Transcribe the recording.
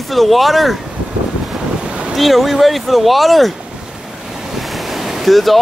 For the water? Dean, are we ready for the water? Because it's all.